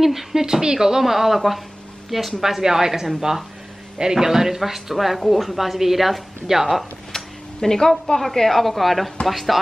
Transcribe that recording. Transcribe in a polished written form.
Nyt viikon loma alkoi. Jes, mä pääsin vielä aikaisempaa. Eli kello nyt vasta tulee 6, mä pääsin 5. Ja menin kauppaan hakee avokado vasta.